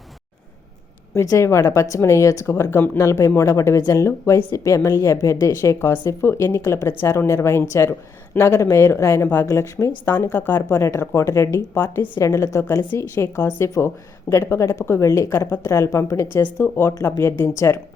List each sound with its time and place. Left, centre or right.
1.2 s a woman's voice: left
3.0 s a woman's voice: left
9.5 s a woman's voice: left
10.1 s speech: left
12.2 s a woman's voice: left